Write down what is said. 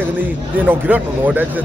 Then don't get up no more. That's just.